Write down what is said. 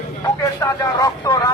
বুকের তাজা রক্ত।